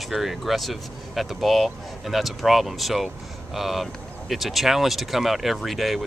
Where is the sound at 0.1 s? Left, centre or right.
Centre.